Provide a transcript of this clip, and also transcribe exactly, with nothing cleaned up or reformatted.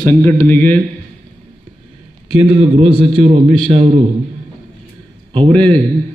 ಸಂಘಟನೆಗೆ ಕೇಂದ್ರದ ಗೃಹ ಸಚಿವರು ಅಮಿತ್ ಶಾ ಅವರು ಅವರೇ.